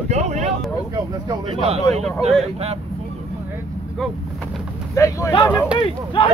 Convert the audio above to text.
Go here. Let's go, let's go, let's go. Go. Drop your feet.